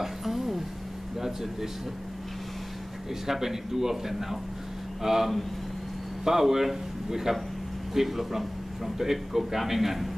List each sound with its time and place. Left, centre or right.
0.0 s a sound: centre
1.2 s speech: centre
3.3 s speech: centre